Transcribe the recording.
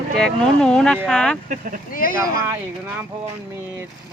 แจกหนูหนูๆนะคะ จะมาอีกนะเพราะว่ามันมี